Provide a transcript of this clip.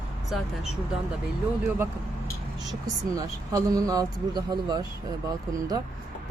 Zaten şuradan da belli oluyor. Bakın şu kısımlar, halımın altı, burada halı var balkonumda.